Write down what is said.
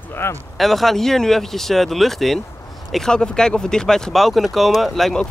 Aan. En we gaan hier nu eventjes de lucht in. Ik ga ook even kijken of we dicht bij het gebouw kunnen komen. Lijkt me ook.